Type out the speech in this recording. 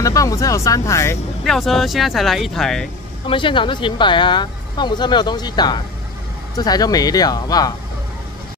那泵浦车有3台，料车现在才来1台，他们现场就停摆啊，泵浦车没有东西打，这台就没料，好不好？